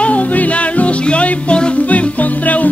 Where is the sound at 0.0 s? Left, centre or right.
Left.